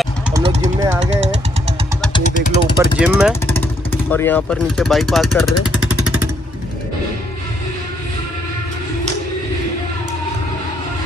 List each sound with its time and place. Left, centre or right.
0.3 s vehicle: right
2.1 s vehicle: left
2.8 s speech: centre
3.4 s speech: centre